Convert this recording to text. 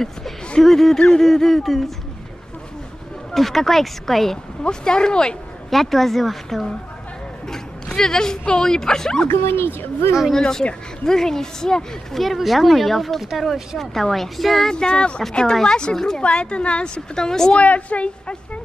Ты в какой школе? Во второй. Я тоже во второй. Я даже в школу не пошел. Выгоните, выгони все в первой школе, а вы во второй, все. Второе. Да, это ваша группа, это наша, потому что... Ой, отстань.